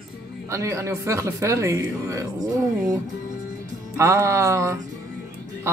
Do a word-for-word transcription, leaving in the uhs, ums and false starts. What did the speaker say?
אני, אני הופך ל furry. אה...